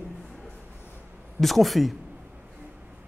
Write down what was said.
Desconfie.